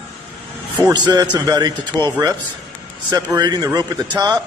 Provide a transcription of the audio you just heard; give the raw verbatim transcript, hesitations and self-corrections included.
Four sets of about eight to twelve reps, separating the rope at the top.